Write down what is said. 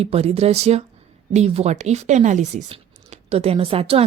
પરિદ્રશ્ય, D what if analysis. તો તેનો સાચો